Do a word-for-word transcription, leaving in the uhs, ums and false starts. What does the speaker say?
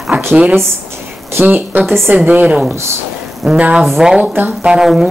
Aqueles que antecederam-nos na volta para o mundo.